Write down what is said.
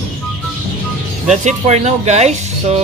That's it for now, guys. So,